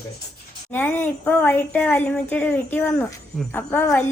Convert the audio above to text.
ഞാൻ ഇപ്പോൾ വൈകിട്ട് വല്യമ്മച്ചിയുടെ വീട്ടിൽ വന്നു. അപ്പോൾ.